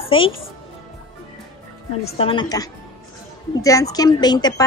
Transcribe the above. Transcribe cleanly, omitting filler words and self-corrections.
6. Bueno, estaban acá. Danskin, 20 pares.